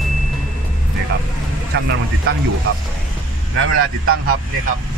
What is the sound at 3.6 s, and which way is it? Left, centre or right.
Speech, right.